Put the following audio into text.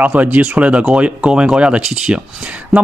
压缩机出来的高温高压的气体。那。